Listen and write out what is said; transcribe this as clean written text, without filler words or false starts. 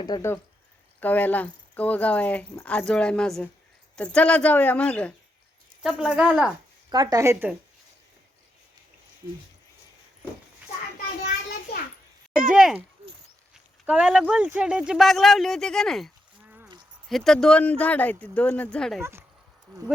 टोप कव्याला कव गाव आहे, आजोळ आहे माझं. तर चला जाऊया माग. चपला घाला, काटा आहे तर. जे कव्याला गुलछड्याची बाग लावली होती का नाही? हे तर दोन झाड आहेत, दोनच झाड आहेत.